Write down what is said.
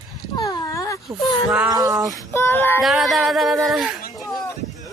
Wow. দাঁড়া দাঁড়া দাঁড়া দাঁড়া।